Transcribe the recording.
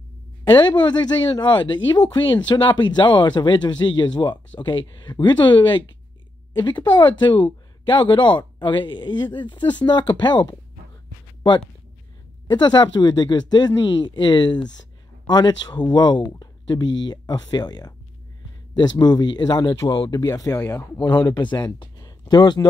And everybody was saying, the Evil Queen should not be jealous of Rachel Zegler's looks, okay? We like, if you compare it to Gal Gadot, okay, it's just not comparable. But it's just absolutely ridiculous. Disney is on its road to be a failure. This movie is on its road to be a failure, 100%. There's no